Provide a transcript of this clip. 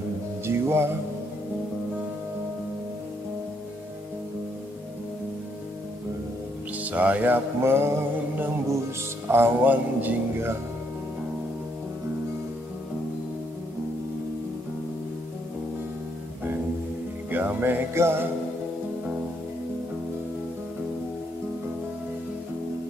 Jiwa bersayap menembus awan jingga. Mega-mega.